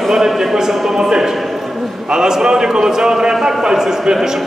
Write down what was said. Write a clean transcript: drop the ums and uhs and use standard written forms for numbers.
Ходить якось автоматично. А насправді коло цього треба так пальці збити, щоб.